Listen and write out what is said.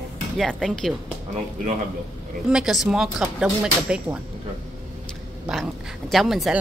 Yeah, thank you. I don't. We don't have milk. I don't. Make a small cup, don't make a big one. Okay. Bạn cháu mình sẽ.